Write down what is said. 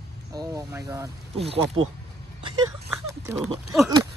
Oh my god. អូក្បាលពោះចូល។